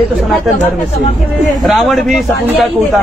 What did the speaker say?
तो सनातन धर्म से। रावण भी शकुन का उतारा।